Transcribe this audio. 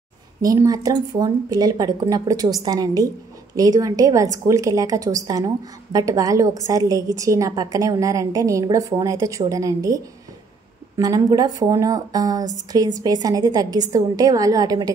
నేను మాత్రం ఫోన్ పిల్లలు పడుకున్నప్పుడు చూస్తానండి, లేదు అంటే వాళ్ళు స్కూల్కి వెళ్ళాక చూస్తాను. బట్ వాళ్ళు ఒకసారి లెగిచి నా పక్కనే ఉన్నారంటే నేను కూడా ఫోన్ అయితే చూడనండి. మనం కూడా phone screen space అనేది తగ్గిస్తూ ఉంటే వాళ్ళు ఆటోమేటిక్.